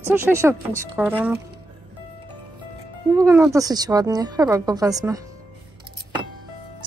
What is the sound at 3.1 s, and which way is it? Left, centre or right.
Speech, centre.